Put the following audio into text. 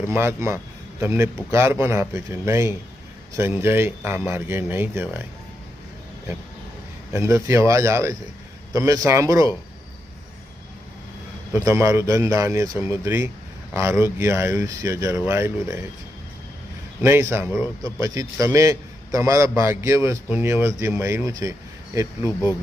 પરમાત્મા તમને પુકાર પણ આપે છે, નહીં સંજય, આ માર્ગે નહીં જવાય. એમ અંદરથી અવાજ આવે છે. તમે સાંભળો તો તમારું ધન, ધાન્ય, સમુદ્રી, આરોગ્ય, આયુષ્ય જળવાયેલું રહે છે. નહીં સાંભળો તો પછી તમે તમારા ભાગ્યવશ, પુણ્યવશ જે મળ્યું છે એટલું ભોગવી.